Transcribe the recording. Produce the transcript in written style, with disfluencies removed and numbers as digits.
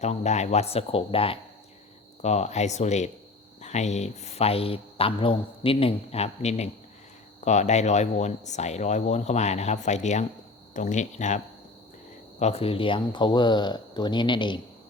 ต้องได้วัด scope ได้ ก็ isolate ให้ไฟต่ำลงนิดนึงนะครับ นิดนึง ก็ได้100โวลต์ใส่100โวลต์เข้ามานะครับ ไฟเลี้ยงตรงนี้นะครับ ก็คือเลี้ยง power ตัวนี้นั่นเอง